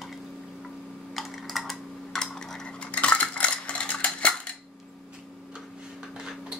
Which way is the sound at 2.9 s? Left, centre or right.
Left.